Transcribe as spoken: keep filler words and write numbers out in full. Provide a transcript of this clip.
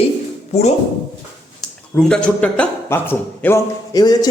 এই পুরো রুমটা ছোট্ট একটা বাথরুম এবং এই হয়ে যাচ্ছে।